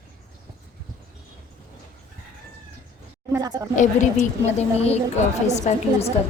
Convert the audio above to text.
Every वीकमध्ये मी एक face pack use करते.